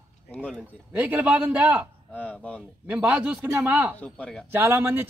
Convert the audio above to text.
ఒంగోలు నుంచి. వెహికల్ బాగుందా? బాగుంది. మేము బాగా చూసుకున్నామా? సూపర్ గా. చాలా మంది.